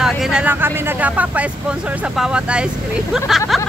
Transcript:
Lagi na lang kami nagpapa-sponsor sa bawat ice cream.